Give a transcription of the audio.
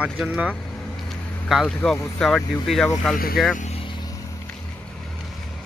আমার জন্য। কাল থেকে অবশ্যই আবার ডিউটি যাব কাল থেকে।